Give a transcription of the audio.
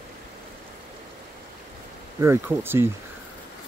Very quartzy.